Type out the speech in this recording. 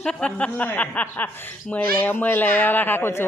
มันเมื่อย เมื่อยแล้วเมื่อยแล้วนะคะคนส